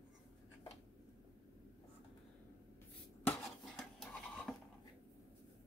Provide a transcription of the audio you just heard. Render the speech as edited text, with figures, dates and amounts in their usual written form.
(no speech)